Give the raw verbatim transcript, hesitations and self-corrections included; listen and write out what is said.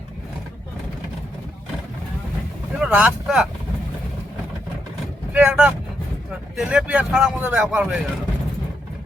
এগুলো রাস্তা, সে একটা তেলেপিয়া ছাড়া মতো ব্যাপার হয়ে গেল।